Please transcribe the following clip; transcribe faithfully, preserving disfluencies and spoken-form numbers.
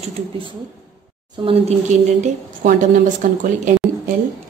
To two p four. So మనం దీనికి ఏంటంటే క్వాంటమ్ నెంబర్స్ కనుక్కోవాలి. N L.